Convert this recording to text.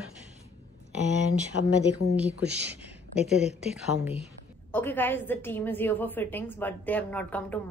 And अब मैं देखूंगी कुछ, देखते देखते खाऊंगी। Okay guys, the team is here for fittings, but they have not come to.